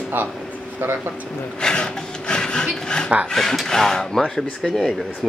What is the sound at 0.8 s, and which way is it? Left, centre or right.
Speech, right.